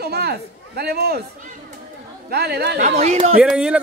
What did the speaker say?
Más, dale vos. Dale, dale. Vamos, Hilo. Miren, Hilo.